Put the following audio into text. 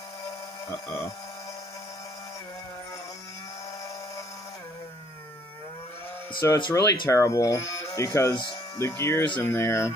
Uh-oh. So it's really terrible because the gears in there